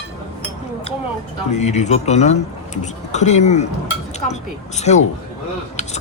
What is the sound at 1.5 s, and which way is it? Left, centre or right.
Speech, left.